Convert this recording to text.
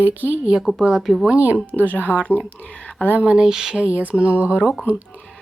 Які я купила півонії, дуже гарні, але в мене ще є з минулого року.